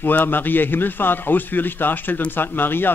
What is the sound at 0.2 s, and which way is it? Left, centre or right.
A man's voice, left.